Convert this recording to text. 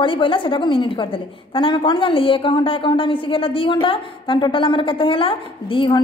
ବଳି ପଡ଼ିଲା, ସେଟାକୁ ମିନିଟ୍ କରିଦେଲେ। ତାହେଲେ ଆମେ କ'ଣ ଜାଣିଲେ? 1 ଘଣ୍ଟା 1 ଘଣ୍ଟା ମିଶିକି ହେଲା 2 ଘଣ୍ଟା। ତାହେଲେ ଟୋଟାଲ୍ ଆମର କେତେ ହେଲା? 2 ଘଣ୍ଟା।